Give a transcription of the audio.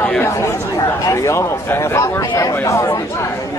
You almost have That works that way all the time.